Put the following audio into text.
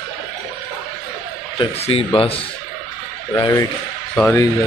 Taxi, bus, private सारी।